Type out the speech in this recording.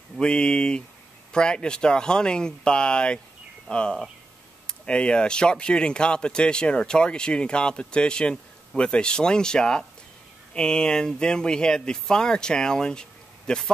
We practiced our hunting by a sharpshooting competition or target shooting competition with a slingshot. And then we had the fire challenge. The